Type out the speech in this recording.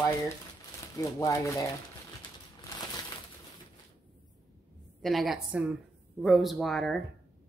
While you're there. Then I got some rose water.